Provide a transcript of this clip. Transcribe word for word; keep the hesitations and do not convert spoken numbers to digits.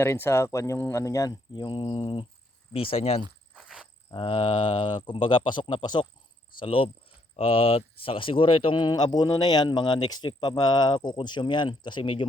Rin sa kwan yung ano niyan, yung bisa niyan. Ah, kumbaga pasok na pasok sa loob. Uh, sa, siguro itong abono na yan, mga next week pa makukonsume yan kasi medyo.